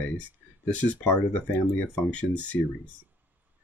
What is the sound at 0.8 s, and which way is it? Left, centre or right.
Speech, left.